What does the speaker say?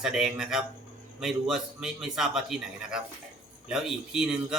แสดงนะครับ ไม่รู้ว่าไม่ทราบว่าที่ไหนนะครับ แล้วอีกที่หนึ่งก็